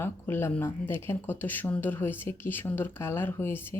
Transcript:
করলাম না। দেখেন কত সুন্দর হয়েছে, কি সুন্দর কালার হয়েছে।